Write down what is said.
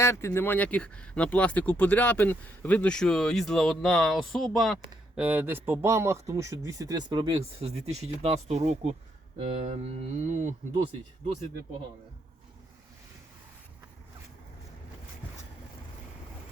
Нема ніяких на пластику подряпин. Видно, що їздила одна особа десь по БАМах, тому що 230 пробіг з 2019 року. Ну, досить, досить непогано.